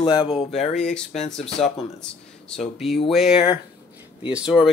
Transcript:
Level, very expensive supplements. So beware. The ascorbic.